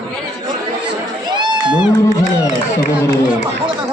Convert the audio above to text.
ಮೂರು ಜನ ಸಹೋದರರು.